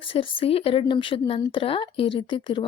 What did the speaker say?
ಸೇರಿಸಿ 2 ನಿಮಿಷದ ನಂತರ ಈ ರೀತಿ ತಿರುವ.